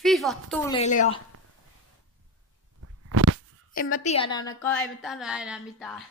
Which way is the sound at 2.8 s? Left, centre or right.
Right.